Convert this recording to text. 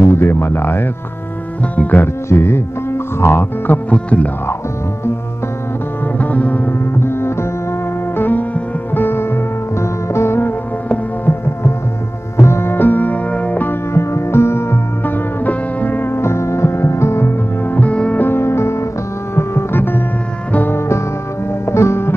मलाइक गरचे खाक का पुतला हूँ।